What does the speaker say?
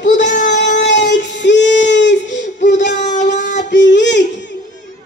Bu dava eksiz, bu dava büyük.